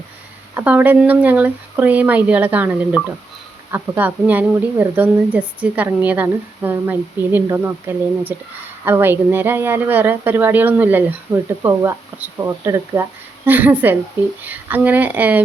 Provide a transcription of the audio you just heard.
അപ്പോൾ അവിടെ എന്നും ഞങ്ങൾ കുറേ മയിലുകളെ കാണലുണ്ട് കേട്ടോ. അപ്പോൾ കാക്കും ഞാനും കൂടി വെറുതെ ഒന്ന് ജസ്റ്റ് കറങ്ങിയതാണ്, മയിൽപ്പീലി ഉണ്ടോ നോക്കല്ലേ എന്ന് വെച്ചിട്ട്. അപ്പോൾ വൈകുന്നേരം ആയാൽ വേറെ പരിപാടികളൊന്നുമില്ലല്ലോ, വീട്ടിൽ പോവുക, കുറച്ച് ഫോട്ടോ എടുക്കുക, സെൽഫി, അങ്ങനെ.